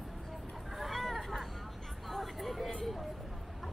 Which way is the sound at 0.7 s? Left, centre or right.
Centre.